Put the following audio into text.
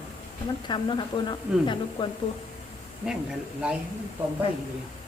ถ้ามันค่ำเนาะค่ะปู่เนาะ อย่ารบกวนปู่ แม่งก็หลาย มันตอมไฟอยู่เลย